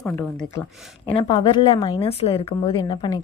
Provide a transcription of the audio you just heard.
கொண்டு வந்துக்கலாம். ஏன்னா பவரில் மைனஸில் இருக்கும்போது என்ன பண்ணி